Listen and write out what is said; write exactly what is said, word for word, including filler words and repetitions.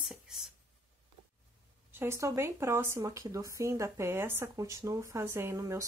Vocês. Já estou bem próximo aqui do fim da peça, continuo fazendo meus